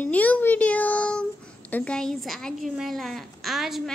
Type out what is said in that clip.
New video. तो guys आज मैं।